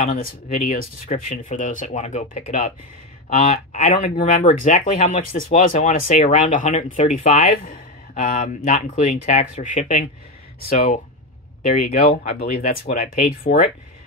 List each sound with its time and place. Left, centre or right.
0.0 s speech: left
11.6 s speech: left
13.5 s speech: left